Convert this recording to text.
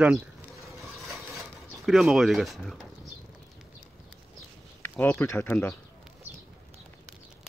잔 끓여 먹어야 되겠어요. 불 잘 탄다.